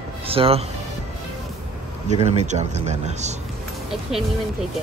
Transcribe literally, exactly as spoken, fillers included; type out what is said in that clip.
Sarah, you're gonna meet Jonathan Van Ness. I can't even take it.